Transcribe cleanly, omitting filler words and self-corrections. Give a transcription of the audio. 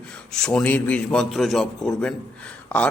শনির বীজ মন্ত্র জপ করবেন। আর